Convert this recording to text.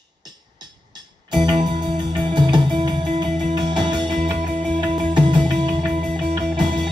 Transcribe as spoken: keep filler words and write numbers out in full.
(no speech)